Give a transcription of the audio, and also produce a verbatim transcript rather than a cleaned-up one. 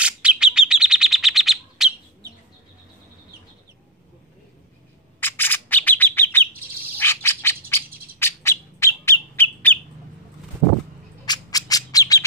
(no speech)